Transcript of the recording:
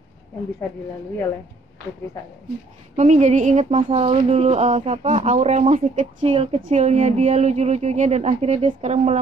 yang bisa dilalui oleh putri saya. Mami jadi ingat masa lalu dulu, siapa Aurel masih kecil, kecilnya dia lucu-lucunya, dan akhirnya dia sekarang.